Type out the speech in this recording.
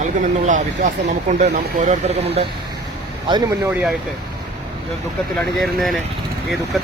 നൽകുമെന്നുള്ള വിശ്വാസം നമുക്കുണ്ട്, നമുക്ക് ഓരോരുത്തർക്കുമുണ്ട്. അതിനു മുന്നോടിയായിട്ട് ദുഃഖത്തിൽ അണിചേരുന്നതിന് ഈ ദുഃഖ.